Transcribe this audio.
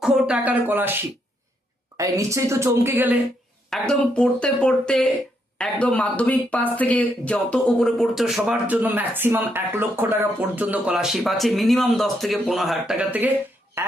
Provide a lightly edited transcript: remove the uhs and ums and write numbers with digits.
টাকার স্কলারশিপ। নিশ্চয়ই তো চমকে গেলে। একদম পড়তে পড়তে একদম মাধ্যমিক পাস থেকে যত উপরে পড়ছো সবার জন্য ম্যাক্সিমাম 1 লক্ষ টাকা পর্যন্ত স্কলারশিপ আছে। মিনিমাম 10 থেকে 15 হাজার টাকা থেকে।